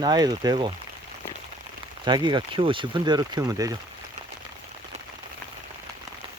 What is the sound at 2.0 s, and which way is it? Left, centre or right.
Speech, centre.